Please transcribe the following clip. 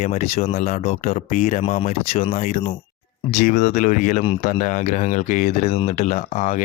മരിച്ചുവെന്നല്ല, doctor P Rama മരിച്ചുവെന്നായിരുന്നു. ജീവിതത്തിൽ ഒരിക്കലും തന്റെ ആഗ്രഹങ്ങൾക്ക് എതിരെ നിന്നിട്ടില്ല. ആകെ.